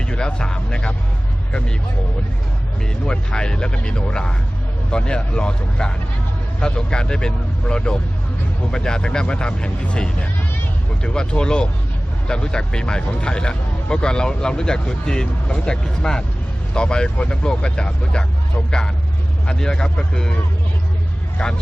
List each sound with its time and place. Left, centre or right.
0.0 s speech: centre
3.1 s speech: centre
19.5 s speech: centre
21.4 s speech: centre